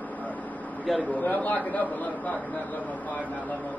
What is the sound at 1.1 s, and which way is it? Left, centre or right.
A man's voice, left.